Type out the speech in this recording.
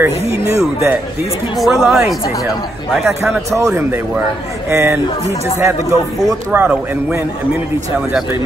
He knew that these people were lying to him, like I kind of told him they were, and he just had to go full throttle and win immunity challenge after